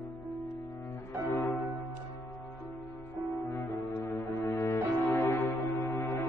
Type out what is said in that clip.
(no speech)